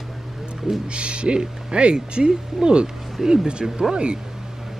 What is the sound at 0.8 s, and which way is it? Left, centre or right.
Speech, right.